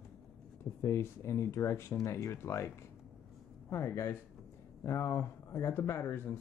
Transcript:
to face any direction that you would like. Alright guys, now I got the batteries.